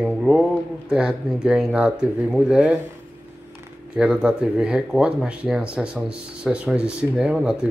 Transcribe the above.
O Globo, Terra de Ninguém na TV Mulher, que era da TV Record, mas tinha sessões de cinema na TV.